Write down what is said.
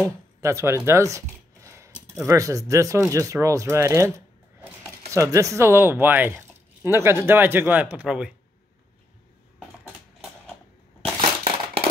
That's what it does. Versus this one just rolls right in. So this is a little wide. Ну-ка, давай, Джагуар, попробуй.